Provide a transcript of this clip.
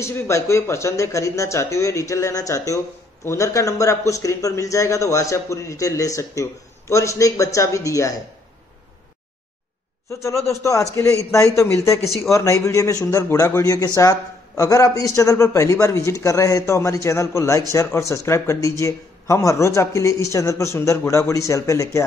किसी भी भाई को ये पसंद है, खरीदना चाहते हो या डिटेल लेना चाहते हो, ओनर का नंबर आपको स्क्रीन पर मिल जाएगा, तो वहां से आप पूरी डिटेल ले सकते हो। और इसने एक बच्चा भी दिया है। तो चलो दोस्तों, आज के लिए इतना ही। तो मिलते हैं किसी और नई वीडियो में सुंदर घोड़ा घोड़ियों के साथ। अगर आप इस चैनल पर पहली बार विजिट कर रहे हैं तो हमारे चैनल को लाइक, शेयर और सब्सक्राइब कर दीजिए। हम हर रोज आपके लिए इस चैनल पर सुंदर घोड़ा घोड़ी सेल पे लेके।